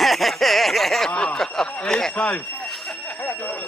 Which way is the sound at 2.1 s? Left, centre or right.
Left.